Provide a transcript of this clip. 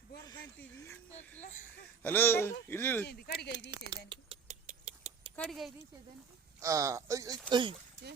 Hello, ఇటు చూడు. కడిగాయి తీసేదానికి, కడిగాయి తీసేదానికి. ఆ, అయ్, అయ్, అయ్.